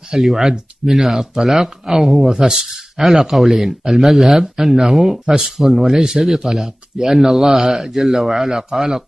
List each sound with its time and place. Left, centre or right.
0.2 s speech: centre
8.5 s speech: centre